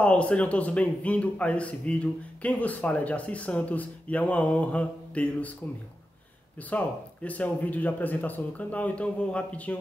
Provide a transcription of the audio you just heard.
Sejam todos bem-vindos a esse vídeo. Quem vos fala é Diacis Santos e é uma honra tê-los comigo. Pessoal, esse é o vídeo de apresentação do canal, então eu vou rapidinho.